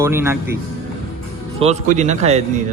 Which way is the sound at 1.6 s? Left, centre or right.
Centre.